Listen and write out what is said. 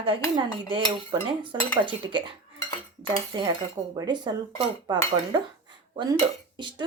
ಹಾಗಾಗಿ ನಾನು ಇದೇ ಉಪ್ಪನ್ನೇ ಸ್ವಲ್ಪ ಚಿಟಿಕೆ, ಜಾಸ್ತಿ ಹಾಕೋಕ್ಕೆ ಹೋಗಬೇಡಿ, ಸ್ವಲ್ಪ ಉಪ್ಪು ಹಾಕ್ಕೊಂಡು ಒಂದು ಇಷ್ಟು.